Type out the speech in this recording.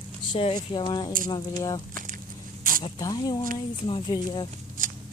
Share if you want to use my video. I you want to use my video.